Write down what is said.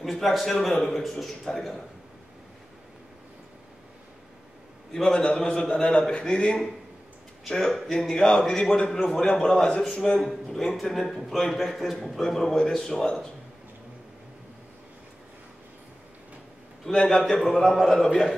Εμείς πρέπει να ξέρουμε ότι ο παίκτης σουτάρει καλά. Είπαμε να δούμε ζωντανά ένα παιχνίδι και γενικά οτιδήποτε πληροφορία μπορούμε να μαζέψουμε από το ίντερνετ, που πρώην παίκτες, που πρώην προπονητές της ομάδας. Τούτα είναι κάποια προγράμματα τα οποία